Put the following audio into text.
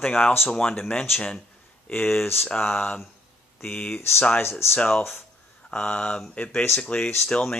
Thing I also wanted to mention is the size itself. It basically still